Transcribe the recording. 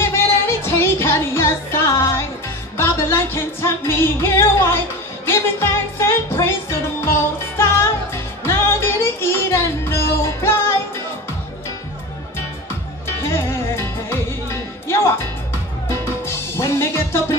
Give it any take and yes I. Babylon can't tempt me here why. Giving thanks and praise to the Most High. Now get it eat and no fly. Hey, yeah what? When they get up in